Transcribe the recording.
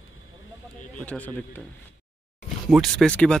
कुछ ऐसा दिखता है। बूट स्पेस की बात।